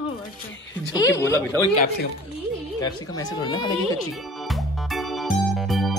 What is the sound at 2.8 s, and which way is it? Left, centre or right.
Speech, centre.